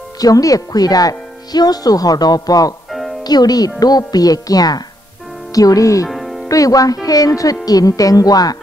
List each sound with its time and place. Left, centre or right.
0.2 s speech: left
2.9 s music: centre
3.3 s speech: left
6.0 s music: centre
6.5 s speech: left